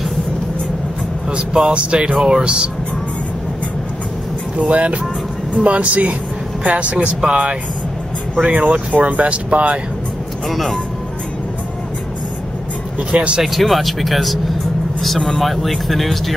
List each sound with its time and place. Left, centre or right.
1.3 s speech: right
4.6 s speech: right
10.5 s speech: centre
13.1 s speech: right
13.4 s speech: centre